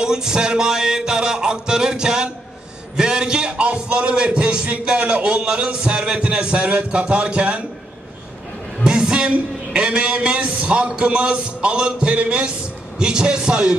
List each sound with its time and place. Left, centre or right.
0.0 s music: centre
3.0 s a man's voice: centre
8.8 s a sound: centre
9.7 s a man's voice: centre
13.0 s music: centre